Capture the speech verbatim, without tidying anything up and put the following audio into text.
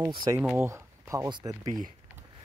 Old, same old powers that be.